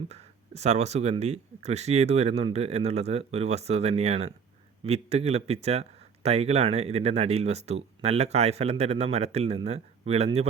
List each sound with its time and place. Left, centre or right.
0.1 s speech: right